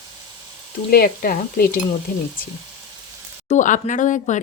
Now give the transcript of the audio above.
তুলে একটা প্লেটের মধ্যে নিচ্ছি। তো আপনারাও একবার।